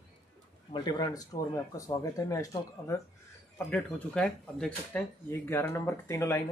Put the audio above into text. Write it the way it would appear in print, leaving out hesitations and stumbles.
Multi brand store में आपका स्वागत है। नया स्टॉक अब अपडेट हो चुका है, आप देख सकते हैं। ये 11 नंबर की तीनों लाइन है।